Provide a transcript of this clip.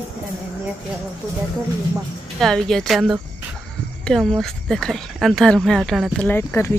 અને ત્યાંથી હવે પૂજા કરીએ. આવી ગયા ચાંદો, કેવો મસ્ત દેખાય. અંધારું હે અટાણે, તો લાઈટ કરવી.